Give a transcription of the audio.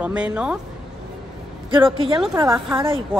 Lo menos. Creo que ya no trabajara igual.